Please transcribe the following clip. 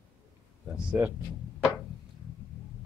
Tá certo?